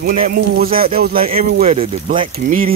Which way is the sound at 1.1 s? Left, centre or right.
Right.